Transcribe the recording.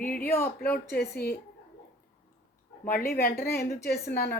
Video upload చేసి మళ్ళీ వెంటనే ఎందుకు చేస్తున్నాను?